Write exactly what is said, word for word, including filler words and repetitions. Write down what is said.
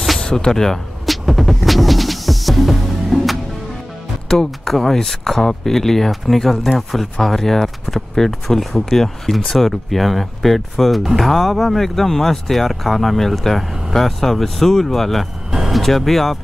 उतर जा। तो गाइस खा पी लिए, अब निकलते हैं फुल पावर यार, पूरा पेट फुल हो गया। तीन सौ रुपया में पेट फुल। ढाबा में एकदम मस्त यार खाना मिलता है, पैसा वसूल वाला। जब भी आप।